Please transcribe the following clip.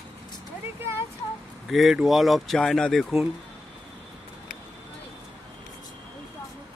Great wall of China দেখুন।